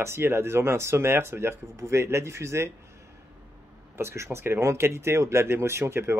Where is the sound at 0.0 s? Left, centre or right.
Right.